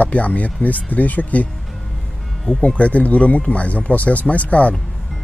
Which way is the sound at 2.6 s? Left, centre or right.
Left.